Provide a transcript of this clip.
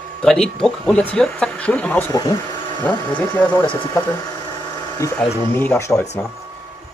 3D-Druck und jetzt hier, zack, schön am Ausdrucken. Ne? Ihr seht hier so, das ist jetzt die Platte. Ich also mega stolz. Ne?